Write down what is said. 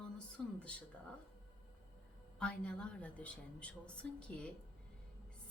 Fanusun dışı da aynalarla döşenmiş olsun ki.